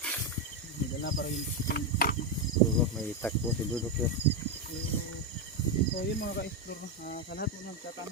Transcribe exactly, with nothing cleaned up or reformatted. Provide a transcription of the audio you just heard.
May dala para yung Oo, may itak po si Bro Dokyo. So, so yun mga ka-explore, no? Ah, sa lahat mo nagtatanong.